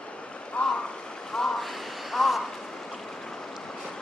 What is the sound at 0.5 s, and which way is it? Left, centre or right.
Stream, left.